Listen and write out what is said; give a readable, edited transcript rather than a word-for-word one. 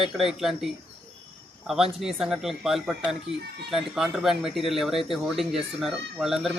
ఎక్కడ ఇట్లాంటి అవాంఛనీయ సంఘటనలకు పాల్పడటానికి ఇట్లాంటి కాంట్రబ్యాండ్ మెటీరియల్ ఎవరైతే హోర్డింగ్ చేస్తున్నారో వాళ్ళందరి.